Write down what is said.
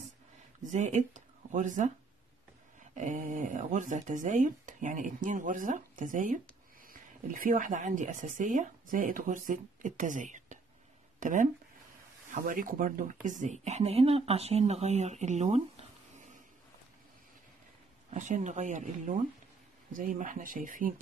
زائد غرزة، غرزة تزايد، يعني 2 غرزة تزايد، اللي فيه واحدة عندي أساسية زائد غرزة التزايد. تمام. هوريكم برضو إزاي. إحنا هنا عشان نغير اللون، زي ما إحنا شايفين.